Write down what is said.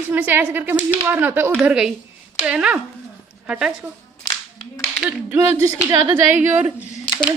इसमें से ऐसे करके हमें यूं मारना होता है, उधर गई तो है ना, हटा इसको। तो मतलब जिसकी ज़्यादा जाएगी और तो।